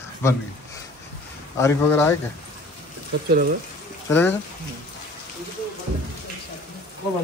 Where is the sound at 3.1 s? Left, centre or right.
Right.